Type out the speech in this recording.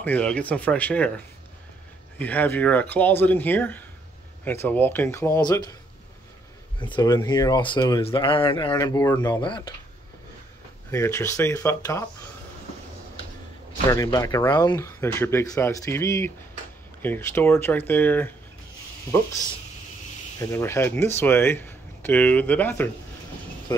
You know, get some fresh air. You have your closet in here. It's a walk-in closet. And so in here also is the ironing board and all that. You got your safe up top. Turning back around, there's your big size TV, getting your storage right there, books, and then we're heading this way to the bathroom. So